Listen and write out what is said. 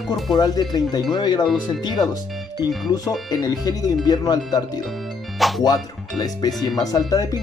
Corporal de 39 grados centígrados, incluso en el gélido invierno antártido. 4. La especie más alta de pingüino.